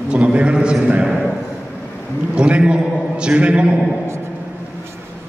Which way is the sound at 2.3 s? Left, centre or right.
Centre.